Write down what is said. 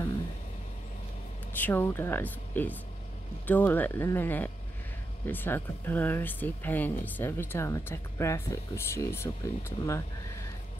Shoulder is dull at the minute. It's like a pleurisy pain. It's every time I take a breath it shoots up into my